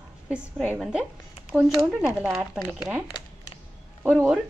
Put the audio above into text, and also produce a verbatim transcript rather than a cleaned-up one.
Fish fry வந்து கொஞ்சோண்டு நான் அதில் ஆட் பண்ணிக்கிறேன். ஒரு ஒரு.